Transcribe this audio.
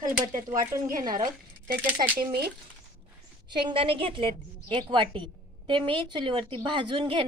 खलबत्त्यात वाटून घेणार आहोत. त्याच्यासाठी मी शेंगदाणे घेतलेत एक वाटी, ते मी चुलीवरती भाजून घेणार.